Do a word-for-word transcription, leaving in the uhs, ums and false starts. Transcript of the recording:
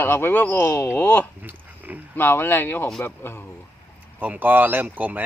ออกไปปุ๊บโอ้โห มาวันแรกนี่ผมแบบโอ้โห ผมก็เริ่มกลมแล้ว